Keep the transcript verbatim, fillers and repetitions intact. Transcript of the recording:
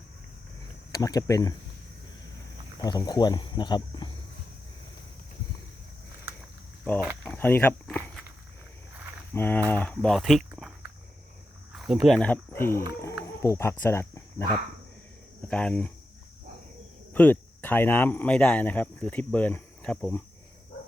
มักจะเป็น พอสมควรนะครับ ก็เท่านี้ครับ มาบอก trick เพื่อนๆนะครับ ที่ปลูกผักสลัดนะครับ อาการ พืชคายน้ำไม่ได้นะครับ คือ tip burn ครับผม